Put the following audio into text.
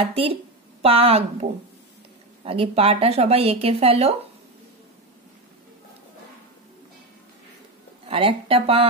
হাতির পা আঁকবো। আগে পাটা সবাই এঁকে ফেলো। আর একটা পা।